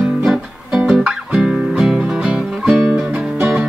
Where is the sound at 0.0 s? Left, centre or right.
Centre.